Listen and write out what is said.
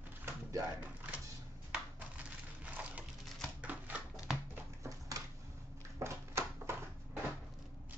Diamond.